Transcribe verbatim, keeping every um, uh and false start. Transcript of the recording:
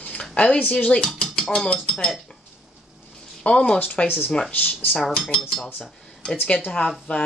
I always usually almost put almost twice as much sour cream as salsa. It's good to have uh,